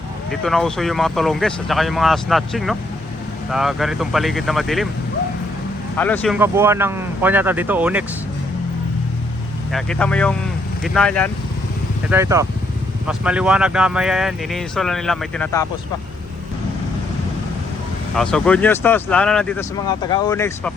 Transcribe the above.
Dito na uso yung mga tulongges at saka yung mga snatching, no? Sa ganitong paligid na madilim. Halos yung kabuuan ng konyata dito, Onyx. Yan, kita mo yung gitna niyan. Ito. Mas maliwanag na maya yan. Ini-install na nila, may tinatapos pa. So good news to, lalo na dito sa mga taga Onyx.